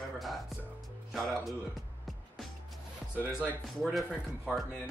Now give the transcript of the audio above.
ever had, so shout out Lulu. So there's like 4 different compartments.